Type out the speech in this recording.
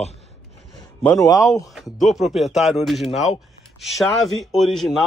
Manual do proprietário original, chave original.